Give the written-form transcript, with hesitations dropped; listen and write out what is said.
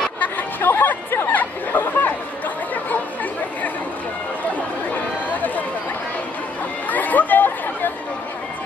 表情。やばい。